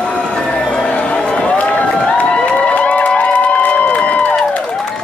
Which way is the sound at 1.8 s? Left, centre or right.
Left.